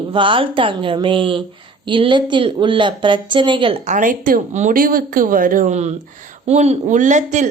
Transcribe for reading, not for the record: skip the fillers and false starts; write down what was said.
வாழ் தங்கமே. இல்லத்தில் உள்ள பிரச்சனைகள் அனைத்து முடிவுக்கு வரும். உன் உள்ளத்தில்.